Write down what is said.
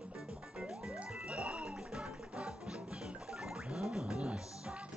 Ah, nice.